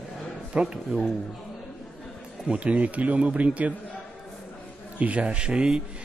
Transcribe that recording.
Pronto, como eu tenho aquilo, é o meu brinquedo. E já achei.